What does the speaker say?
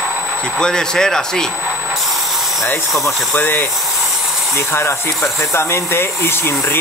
Si puede ser así. ¿Veis cómo se puede lijar así perfectamente y sin riesgo?